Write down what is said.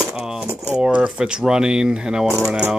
Or if it's running and I want to run out.